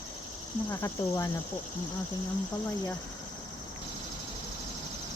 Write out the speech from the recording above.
Nakakatuwa na po ang aking ampalaya.